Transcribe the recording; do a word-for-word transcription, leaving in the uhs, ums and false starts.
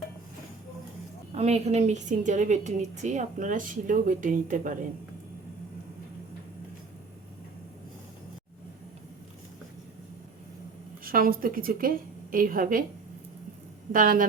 আমি এখানে মিক্সিং জারে বেটে নিচ্ছি, আপনারা শিলেও বেটে নিতে পারেন। সমস্ত কিছুকে এইভাবে দানা দানা।